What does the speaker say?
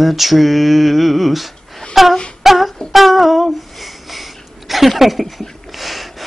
The truth. Oh, oh, oh.